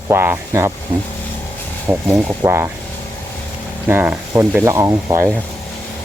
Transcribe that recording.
กว่าๆนะครับ 6 โมงกว่าๆนะพ่นเป็นละอองฝอยครับ